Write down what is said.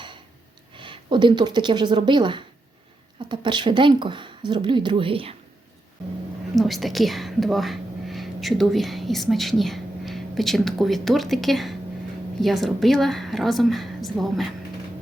Один тортик я вже зробила, а тепер швиденько зроблю й другий. Ну, ось такі два чудові і смачні печінкові тортики я зробила разом з вами.